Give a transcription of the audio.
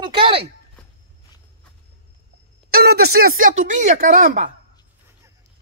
Querem. Eu não deixei assim a Tobia, caramba!